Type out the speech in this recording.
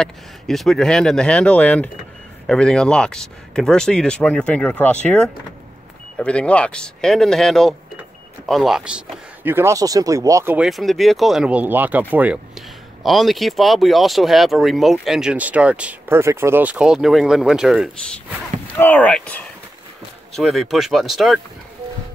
You just put your hand in the handle and everything unlocks. Conversely, you just run your finger across here, everything locks. Hand in the handle, unlocks. You can also simply walk away from the vehicle and it will lock up for you. On the key fob, we also have a remote engine start, perfect for those cold New England winters. All right, so we have a push button start.